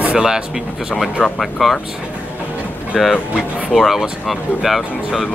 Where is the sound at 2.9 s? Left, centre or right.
Centre.